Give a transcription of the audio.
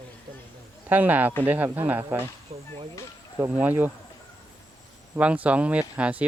ทางหน้าพุ่นเด้ครับทางหน้าไฟ ท่วมหัวอยู่ ท่วมหัวอยู่ วัง2 เมตร 50